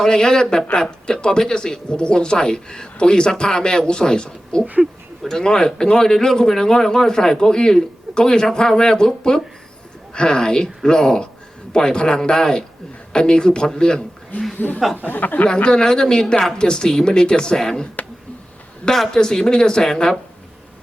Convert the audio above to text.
อะไรเงี้ยแบบดาบกอเพชรเจ็ดสีโอ้โหทุกคนใส่เก้าอี้ซักผ้าแม่กูใส่ปุ๊บเหมือนไอ้ง่อยไอ้ง่อยในเรื่องคือเป็นไอ้ง่อยไอ้ง่อยใส่เก้าอี้ซักผ้าแม่ปุ๊บปุ๊บ หายหล่อปล่อยพลังได้ อันนี้คือพล็อตเรื่อง หลังจากนั้นจะมีดาบเจ็ดสีมณีเจ็ดแสง ดาบเจ็ดสีมณีเจ็ดแสงครับ